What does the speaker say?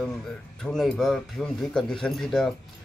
ꯊꯣꯛꯅꯔꯤꯕ ꯐꯤꯕꯝꯁꯤ, ꯀꯟꯗꯤꯁꯟꯁꯤꯗ꯫